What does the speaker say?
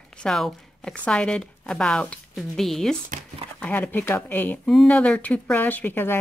So excited about these. I had to pick up another toothbrush because I